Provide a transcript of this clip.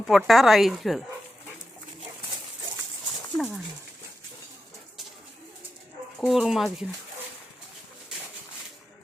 പൊട്ടാറായിരിക്കും അത്. കൂറുമാതിക്കണം.